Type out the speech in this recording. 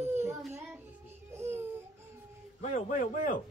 میو، میو، میو.